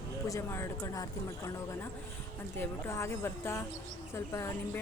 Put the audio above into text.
ಪೂಜೆ ಮಾಡ್ಕೊಂಡು ಆರತಿ ಮಾಡ್ಕೊಂಡು ಹೋಗೋಣ ಅಂತ ಹೇಳ್ಬಿಟ್ಟು. ಹಾಗೆ ಬರ್ತಾ ಸ್ವಲ್ಪ ನಿಂಬೆ.